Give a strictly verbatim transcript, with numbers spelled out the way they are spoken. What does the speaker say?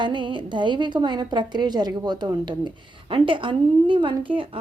కానీ దైవికమైన ప్రక్రియ జరిగిపోతూ ఉంటుంది. అంటే అన్నీ మనకి.